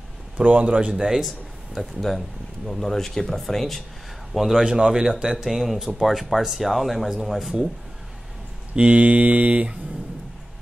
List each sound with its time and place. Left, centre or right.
0.4 s mantra: right
0.9 s a man's voice: centre
1.8 s speech: centre
4.6 s a man's voice: centre
8.7 s mantra: right